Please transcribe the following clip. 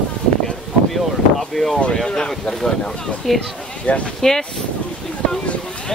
I'll be alright. I've never got to go now. Yes. Yes. Yes.